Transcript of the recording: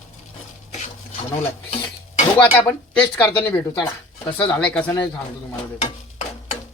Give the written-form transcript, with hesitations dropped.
बनवलाय. बघू आता आपण टेस्ट करताना भेटू. चला, कसं झालंय कसं नाही सांगतो तुम्हाला ते.